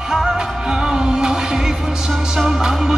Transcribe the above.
我喜歡傷心。